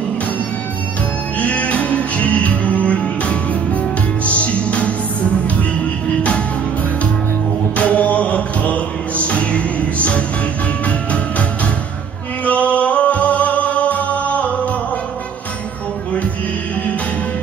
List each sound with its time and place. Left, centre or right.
1.4 s music: left
7.7 s music: left
12.4 s music: left